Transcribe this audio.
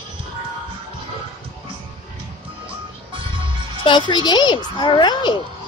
12 free games. All right.